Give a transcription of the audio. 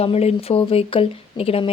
Tamil info vehicle. இன்றைக்கி நம்ம